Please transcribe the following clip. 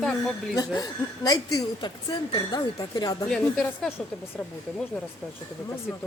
Поближе. Найти отак центр, да, і так рядом. Лен, ну ти розкажеш, що у тебе з роботи? Можна розказати, що у тебе яка Можна.